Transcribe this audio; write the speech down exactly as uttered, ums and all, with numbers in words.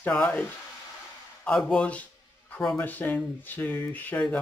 Started, I was promising to show the